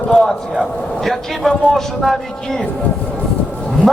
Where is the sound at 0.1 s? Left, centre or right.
Centre.